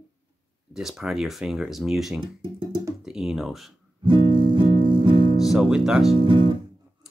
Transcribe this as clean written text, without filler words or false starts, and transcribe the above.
This part of your finger is muting the E note. So with that,